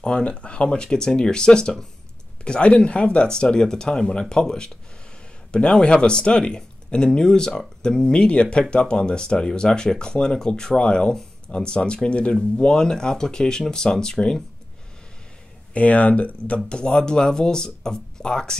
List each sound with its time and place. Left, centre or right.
0.0 s speech: centre
15.7 s speech: left